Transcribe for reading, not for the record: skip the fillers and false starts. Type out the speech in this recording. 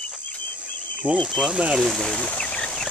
Come on, climb out here, baby.